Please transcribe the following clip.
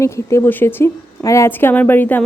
খেতে বসেছি। আর আজকে আমার বাড়িতে।